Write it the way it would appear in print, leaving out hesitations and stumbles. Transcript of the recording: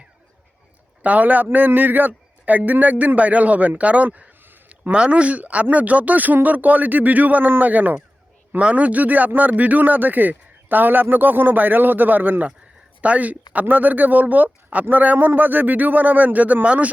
তাহলে আপনি নির্ঘাত একদিন না একদিন ভাইরাল হবেন। কারণ মানুষ, আপনি যতই সুন্দর কোয়ালিটি ভিডিও বানান না কেন, মানুষ যদি আপনার ভিডিও না দেখে তাহলে আপনি কখনো ভাইরাল হতে পারবেন না। তাই আপনাদেরকে বলবো, আপনারা এমন বাজে ভিডিও বানাবেন যাতে মানুষ।